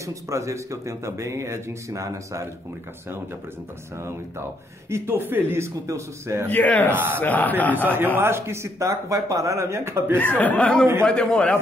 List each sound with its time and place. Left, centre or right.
0.0 s speech: right
4.8 s speech: right
6.5 s speech: left
7.7 s a man's voice: right
10.1 s a man's voice: left